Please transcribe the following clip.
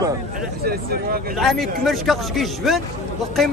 Lɛam ikmel cek aqc gi jjbel, teqqim.